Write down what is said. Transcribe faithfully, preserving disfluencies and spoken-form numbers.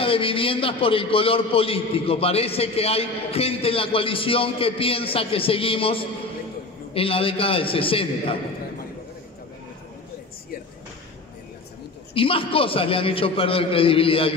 De viviendas por el color político. Parece que hay gente en la coalición que piensa que seguimos en la década del sesenta. Y más cosas le han hecho perder credibilidad.